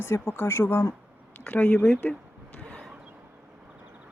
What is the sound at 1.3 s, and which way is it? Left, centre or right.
Speech, left.